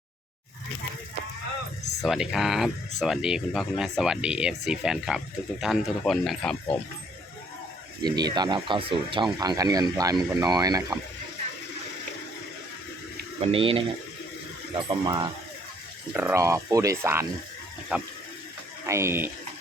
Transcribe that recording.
สวัสดีครับ สวัสดีคุณพ่อคุณแม่สวัสดี FC แฟนคลับ ทุกๆท่านทุกๆคนนะครับผม ยินดีต้อนรับเข้าสู่ช่องพังขันเงินพลายมงคลน้อยนะครับ วันนี้นะฮะ เราก็มา รอผู้โดยสารนะครับ ให้